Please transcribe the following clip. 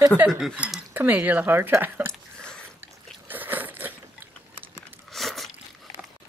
可没劲了，好好吃。